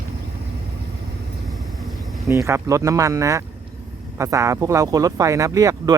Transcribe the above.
นี่ครับรถน้ำมันนะ ภาษาพวกเราคนรถไฟนะเรียกด่วน